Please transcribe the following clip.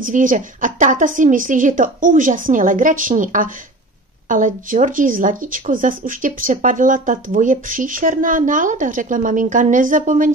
Zvíře a táta si myslí, že je to úžasně legrační a... Ale Georgie, zlatíčko, zas už tě přepadla ta tvoje příšerná nálada, řekla maminka. Nezapomeň.